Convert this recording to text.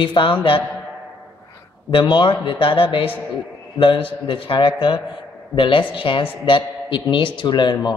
We found that the more the database learns the character, the less chance that it needs to learn more.